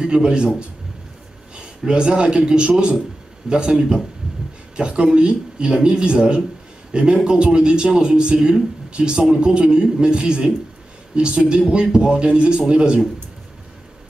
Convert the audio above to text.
Globalisante. Le hasard a quelque chose d'Arsène Lupin, car comme lui, il a mille visages, et même quand on le détient dans une cellule, qu'il semble contenu, maîtrisé, il se débrouille pour organiser son évasion.